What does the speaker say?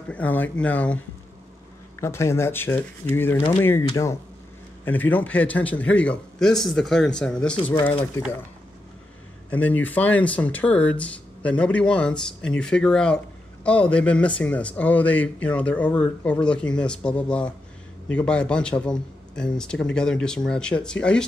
And I'm like, no, I'm not playing that shit. You either know me or you don't. And if you don't pay attention, here you go. This is the clearance center. This is where I like to go. And then you find some turds that nobody wants, and you figure out, oh, they've been missing this. Oh, they, you know, they're overlooking this, blah, blah, blah. You go buy a bunch of them and stick them together and do some rad shit. See, I used